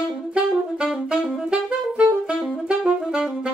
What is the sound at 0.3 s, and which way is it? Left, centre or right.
Saxophone, centre.